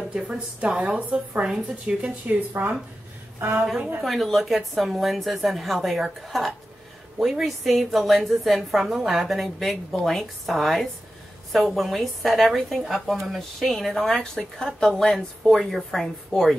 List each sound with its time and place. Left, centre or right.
0.1 s a woman's voice: centre
0.9 s speech: right
1.4 s a woman's voice: centre
2.0 s speech: right
4.0 s a woman's voice: centre